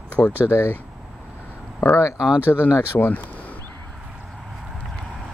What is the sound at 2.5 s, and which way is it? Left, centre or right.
Speech, left.